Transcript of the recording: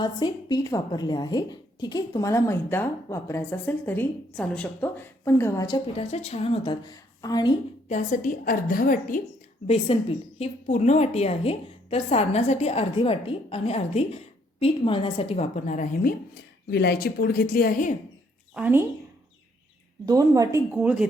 गव्हाचे पीठ वापरले आहे. ठीक आहे, तुम्हाला मैदा वापरायचा असेल तरी चालू शकतो, पण गव्हाच्या पिठाचे छान होतात. आणि त्यासाठी अर्धा वाटी बेसन पीठ, ही पूर्ण वाटी आहे, तर सारणासाठी अर्धी वाटी आणि अर्धी पीठ मळण्यासाठी वापरणार आहे मी. विलायची पूड घेतली आहे आणि 2 वाटी गूळ घेतला.